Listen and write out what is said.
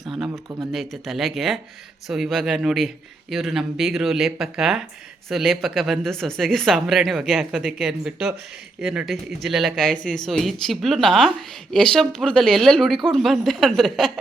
ಸ್ನಾನ ಮಾಡ್ಕೊಂಬಂದೈತೆ ತಲೆಗೆ. ಸೊ ಇವಾಗ ನೋಡಿ, ಇವರು ನಮ್ಮ ಬೀಗರು ಲೇಪಕ. ಸೊ ಲೇಪಕ ಬಂದು ಸೊಸೆಗೆ ಸಾಂಬ್ರಾಣಿ ಹೊಗೆ ಹಾಕೋದಕ್ಕೆ ಅಂದ್ಬಿಟ್ಟು ಏನು ನೋಡಿ ಇಜ್ಜಲೆಲ್ಲ ಕಾಯಿಸಿ. ಸೊ ಈ ಚಿಬ್ಲುನ ಯಶವಂತಪುರದಲ್ಲಿ ಎಲ್ಲೆಲ್ಲಿ ಹುಡಿಕೊಂಡು ಬಂದೆ ಅಂದರೆ.